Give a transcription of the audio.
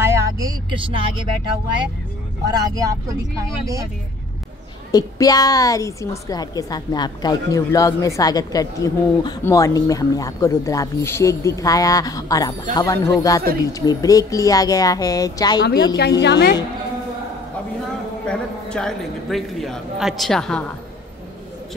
आगे कृष्णा आगे बैठा हुआ है और आगे आपको दिखाएंगे। एक प्यारी सी मुस्कुराहट के साथ मैं आपका एक न्यू व्लॉग में स्वागत करती हूँ। मॉर्निंग में हमने आपको रुद्राभिषेक दिखाया और अब हवन होगा तो बीच में ब्रेक लिया गया है चाय के लिए। क्या इंतजाम है? अब यहाँ पहले चाय लेंगे, ब्रेक लिया। अच्छा हाँ।